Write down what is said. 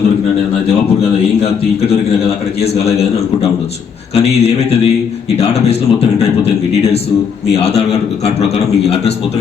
దొరికినా నా దేవాపూర్ కదా, ఏం కాదు, ఇక్కడ దొరికినా కదా, అక్కడ కేసు కాలేదు కదా అని అనుకుంటా ఉండొచ్చు. కానీ ఇది ఏమవుతుంది, ఈ డేటాబేస్లో మొత్తం ఎంటర్ అయిపోతుంది. మీ డీటెయిల్స్, మీ ఆధార్ కార్డు ప్రకారం మీ అడ్రస్ మొత్తం.